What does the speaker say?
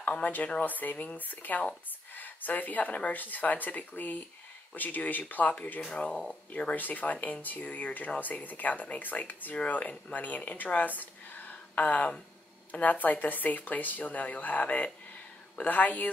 On my general savings accounts. So if you have an emergency fund, typically what you do is you plop your emergency fund into your general savings account that makes like zero in money and interest. And that's like the safe place you'll know you'll have it. With a high yield